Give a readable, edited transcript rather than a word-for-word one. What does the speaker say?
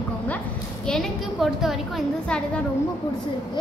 எனக்கு பொறுத்த வரைக்கும் இந்த சாரீ தான் ரொம்ப பிடிச்சிருக்கு.